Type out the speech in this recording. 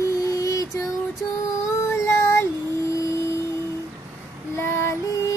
జో జో లాలి లాలి.